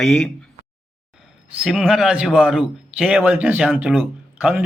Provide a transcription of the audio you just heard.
సింహరాశి వారు చేయవలసిన శాంతులు.